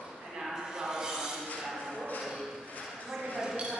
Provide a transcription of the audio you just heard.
And not to dwell upon things that.